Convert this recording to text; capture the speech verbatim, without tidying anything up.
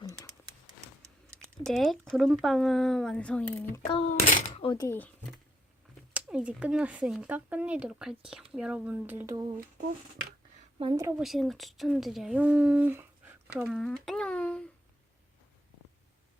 이제 구름빵은 완성이니까 어디 이제 끝났으니까 끝내도록 할게요. 여러분들도 꼭 만들어 보시는 거 추천드려요. 그럼 안녕!